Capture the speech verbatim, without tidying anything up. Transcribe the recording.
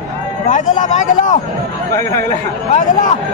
ଭାଇଗଲା ଭାଇଗଲା। ଭାଇଗଲା। ଭାଇଗଲା।